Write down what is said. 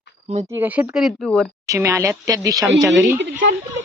मग ती काय शेतकरीत प्युअर. मी आल्या त्याच दिवशी आमच्या घरी.